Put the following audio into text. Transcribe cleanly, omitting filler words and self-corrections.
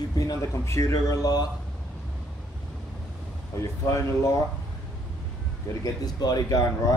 You've been on the computer a lot, or your phone a lot, got to get this body going, right?